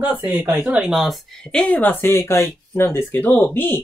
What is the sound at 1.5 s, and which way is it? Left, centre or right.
Speech, centre.